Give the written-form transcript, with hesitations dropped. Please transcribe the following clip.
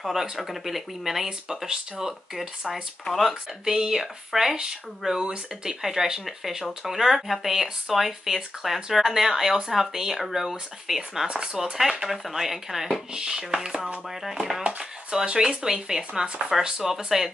Products are going to be like wee minis, but they're still good sized products. The Fresh Rose Deep Hydration Facial Toner. We have the Soy Face Cleanser, and then I also have the Rose Face Mask. So I'll take everything out and kind of show you all about it, you know. So I'll show you the wee face mask first. So obviously